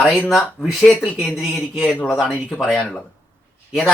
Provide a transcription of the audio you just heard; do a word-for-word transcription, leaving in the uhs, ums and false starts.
പറയുന്ന വിഷയത്തിൽ കേന്ദ്രീകരിക്കുക എന്നുള്ളതാണ് എനിക്ക് പറയാനുള്ളത്.